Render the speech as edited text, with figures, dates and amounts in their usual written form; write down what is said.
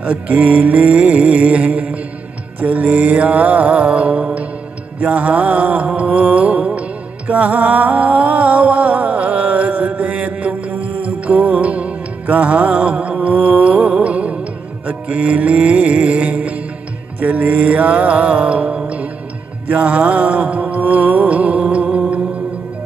अकेले हैं चले आओ, जहाँ हो कहाँ आवाज़ दे तुमको, कहाँ हो अकेले चले आओ, जहाँ हो।